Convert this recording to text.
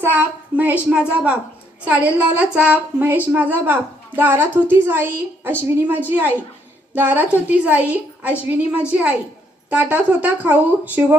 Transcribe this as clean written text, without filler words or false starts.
चाप, महेश माझा बाप. साडीला लावला चाप, महेश माझा बाप. दारात होती जाई, अश्विनी माझी आई. दारात होती जाई, अश्विनी माझी आई. ताटात होता खाऊ, शुभ.